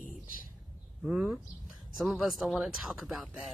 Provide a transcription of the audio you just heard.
Some of us don't want to talk about that.